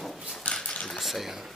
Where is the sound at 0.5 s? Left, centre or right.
Left.